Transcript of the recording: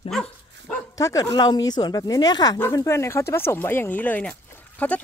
นะ ถ้าเกิดเรามีสวนแบบนี้เนี่ยค่ะเนี่ยเพื่อนๆเนี่ยเขาจะผสมไว้อย่างนี้เลยเนี่ยเขาจะ